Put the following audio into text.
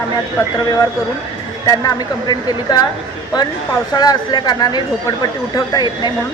आम्ही आज पत्रव्यवहार करून त्यांना आम्ही कंप्लेंट केली का, पण पावसाळा असल्याकारणाने झोपडपट्टी उठवता येत नाही म्हणून.